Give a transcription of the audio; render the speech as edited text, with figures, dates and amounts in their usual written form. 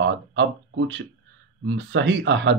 अब कुछ सही।